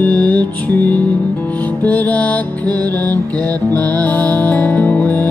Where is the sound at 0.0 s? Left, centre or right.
Centre.